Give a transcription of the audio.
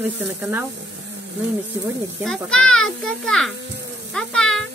На канал. Ну и на сегодня всем пока. Пока. Пока.